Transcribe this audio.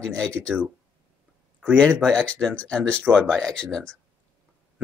1982. Created by accident and destroyed by accident.